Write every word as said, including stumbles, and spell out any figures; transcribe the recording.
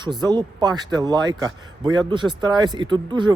Залупаште лайка, бо я дуже стараюсь і тут дуже.